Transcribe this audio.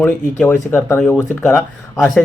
eKYC करताना व्यवस्थित करा. अशा.